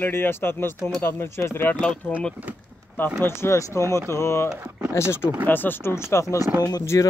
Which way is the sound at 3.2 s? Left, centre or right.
Left.